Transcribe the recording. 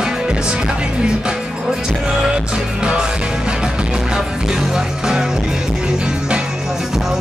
is having you for dinner tonight. I feel like I really.